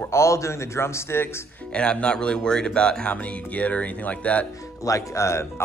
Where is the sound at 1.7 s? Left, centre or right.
Left.